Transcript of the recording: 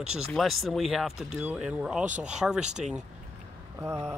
Which is less than we have to do, and we're also harvesting.